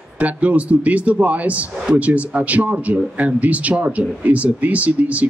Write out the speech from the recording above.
That goes to this device, which is a charger, and this charger is a DC-DC